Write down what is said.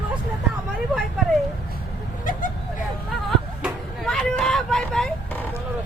বসলে তো আমারই ভয় করে। Bye bye.